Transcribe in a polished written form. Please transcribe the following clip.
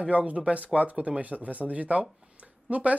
Jogos do PS4, que eu tenho uma versão digital, no PS.